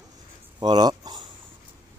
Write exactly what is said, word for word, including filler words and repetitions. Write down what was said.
Voilà.